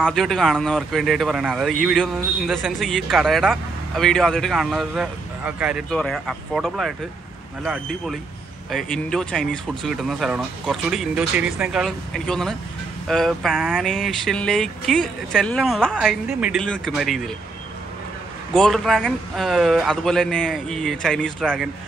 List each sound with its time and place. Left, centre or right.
0.0 s speech: centre
18.5 s speech: centre